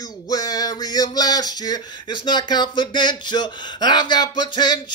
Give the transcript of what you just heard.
February of last year. It's not confidential. I've got potential.